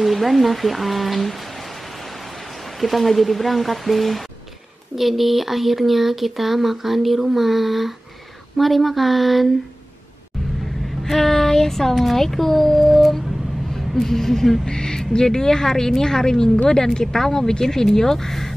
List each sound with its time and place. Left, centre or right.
0.0 s speech: centre
2.8 s speech: centre
11.1 s speech: centre
11.9 s speech: centre
14.7 s speech: left